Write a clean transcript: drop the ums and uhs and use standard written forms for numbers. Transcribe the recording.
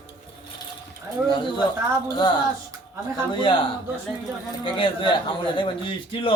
আরে ওই যে তা বুঝছ না, আমি কাম করি 10 মিনিটের। স্টিল।